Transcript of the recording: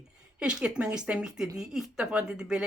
Heç getmək istəmik dedi. İlk dəfə dedi belə.